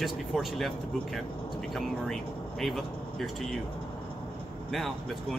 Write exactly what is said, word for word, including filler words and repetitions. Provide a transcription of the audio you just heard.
Just before she left the boot camp to become a Marine. Ava, here's to you. Now, let's go.